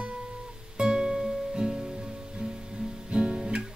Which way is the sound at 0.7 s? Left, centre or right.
Centre.